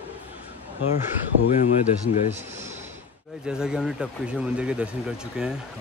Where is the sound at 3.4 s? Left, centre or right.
Centre.